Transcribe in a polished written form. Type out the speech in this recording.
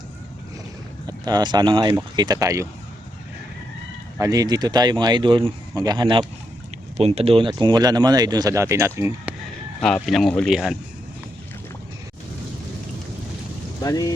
At sana nga ay makakita tayo. Bali dito tayo mga idol, maghahanap, punta doon, at kung wala naman ay doon sa dati nating pinanguhulihan. Bali.